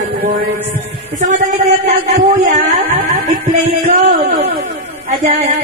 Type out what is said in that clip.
Words. Isang matangit na agpuya, i-play ko. Ayan.